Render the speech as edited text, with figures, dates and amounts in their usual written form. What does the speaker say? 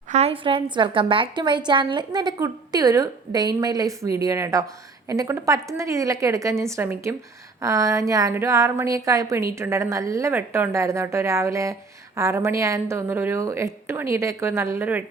Hi friends, welcome back to my channel. ഇന്ന് എന്റെ കുട്ടി ഒരു day in my life video ആണ് കേട്ടോ. എന്നെക്കൊണ്ട് പറ്റുന്ന രീതിയിലൊക്കെ എടുക്കാൻ ഞാൻ ശ്രമിക്കും. ഞാനൊരു 6 മണിയൊക്കെ ആയപ്പോൾ എണീറ്റുണ്ടായിരുന്നു. നല്ല വെട്ടം ഉണ്ടായിരുന്നു കേട്ടോ. രാവിലെ 6 മണിയായെന്ന് തോന്നുന്നു. ഒരു 8 മണിയുടെയൊക്കെ നല്ലൊരു.